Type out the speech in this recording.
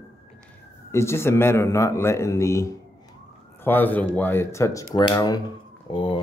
It's just a matter of not letting the positive wire touch ground or